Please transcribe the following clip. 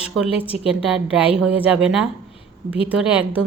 করলে চিকেনটা ড্রাই হয়ে যাবে না, ভিতরে একদম।